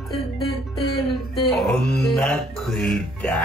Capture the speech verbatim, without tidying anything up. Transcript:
女食いたい。